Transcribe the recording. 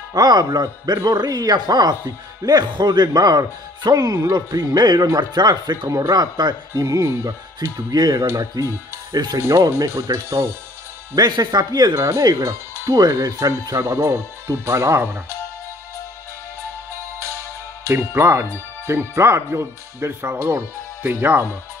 Hablan, verborría fácil, lejos del mar, son los primeros en marcharse como rata inmunda si tuvieran aquí. El Señor me contestó: ¿ves esta piedra negra? Tú eres el Salvador, tu palabra. Templario, templario del Salvador, te llama.